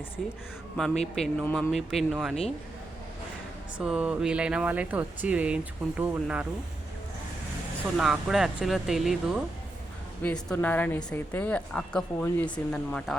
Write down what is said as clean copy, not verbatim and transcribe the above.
Mummy pen, mummy pen అని. So వీలైన వాళ్ళైతే వచ్చి వేయించుకుంటూ ఉన్నారు. సో నాకు కూడా యాక్చువల్గా తెలీదు వేస్తున్నారనేసి అయితే అక్క ఫోన్ చేసిందనమాట.